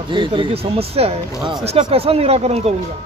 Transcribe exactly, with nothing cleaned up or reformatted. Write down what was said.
कई तरह की समस्या है, इसका कैसा निराकरण करूंगा?